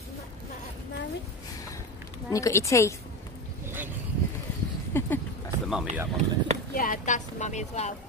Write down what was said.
And you got your teeth. That's the mummy, that one, isn't it? Yeah, that's the mummy as well.